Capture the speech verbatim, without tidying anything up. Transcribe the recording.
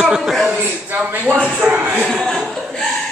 Please don't make me cry.